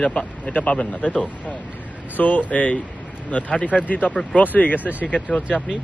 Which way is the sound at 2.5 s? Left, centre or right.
Left.